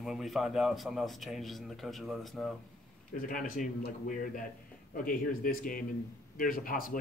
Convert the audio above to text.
When we find out something else changes and the coaches let us know. Does it kind of seem like weird that, okay, here's this game and there's a possibility